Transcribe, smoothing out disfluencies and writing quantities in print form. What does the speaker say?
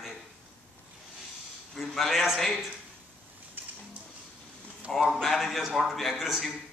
Will Mallya say it? All managers want to be aggressive.